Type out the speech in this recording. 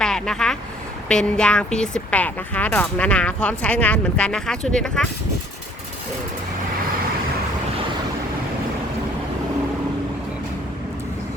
18 นะคะ เป็นยางปี 18 นะคะ ดอกหนาๆพร้อมใช้งานเหมือนกันนะคะ ชุดนี้นะคะ